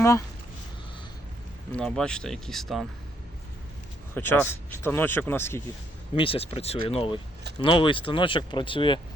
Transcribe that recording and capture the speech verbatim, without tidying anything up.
Да, бачите, який стан. Хоча станочок у нас скільки? Місяць працює новий. Новий станочок працює.